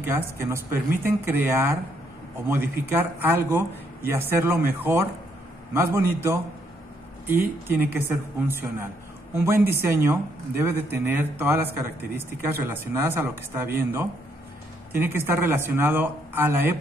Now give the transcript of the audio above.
Que nos permiten crear o modificar algo y hacerlo mejor, más bonito, y tiene que ser funcional. Un buen diseño debe de tener todas las características relacionadas a lo que está viendo. Tiene que estar relacionado a la época.